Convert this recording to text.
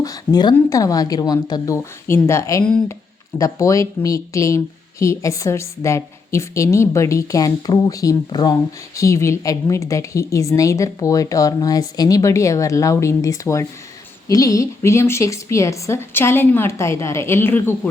ನಿರಂತರವಾಗಿರುವಂಥದ್ದು. In the end, the poet may claim, he asserts that if anybody can prove him wrong, he will admit that he is neither poet or nor has anybody ever loved in this world. ಇಲ್ಲಿ William Shakespeare's challenge ಮಾಡ್ತಾ ಇದ್ದಾರೆ ಎಲ್ರಿಗೂ ಕೂಡ.